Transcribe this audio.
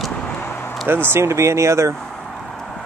Doesn't seem to be any other.